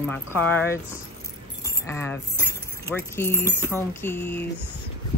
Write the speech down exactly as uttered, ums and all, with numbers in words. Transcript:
My cards. I have work keys, home keys.